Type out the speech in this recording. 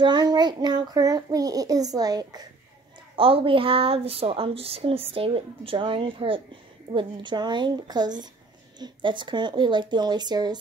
Drawing right now currently is like all we have, so I'm just gonna stay with drawing because that's currently like the only series.